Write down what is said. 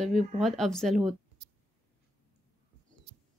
भी बहुत अफज़ल होता।